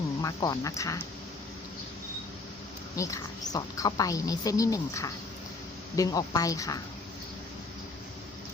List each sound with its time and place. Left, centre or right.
0.2 s a woman's voice: centre
2.9 s a woman's voice: centre